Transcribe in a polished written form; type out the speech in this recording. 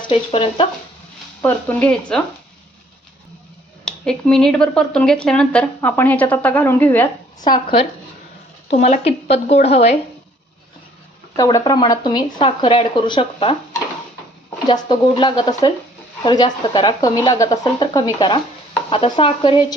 स्टेजपर्यंत परतून घ्यायचं. एक मिनिटभर परतून घेतल्यानंतर आपण ह्याच्यात आता घालून घेऊयात साखर. तुम्हाला कितपत गोड हवं आहे तेवढ्या प्रमाणात तुम्ही साखर ॲड करू शकता. जास्त गोड लागत असेल तर जास्त करा, कमी लागत असेल तर कमी करा. आता साखर ह्याची.